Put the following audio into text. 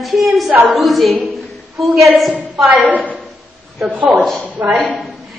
Teams are losing, who gets fired? The coach, right?